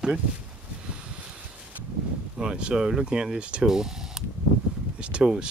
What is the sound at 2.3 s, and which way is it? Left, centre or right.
Speech, centre.